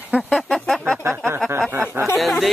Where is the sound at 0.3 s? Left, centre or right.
Centre.